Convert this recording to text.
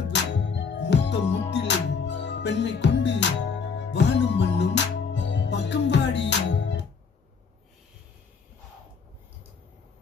முத்தம் முத்திலும் பெண்ணை கொண்டு வானும் மண்ணும் பக்கம் வாடி.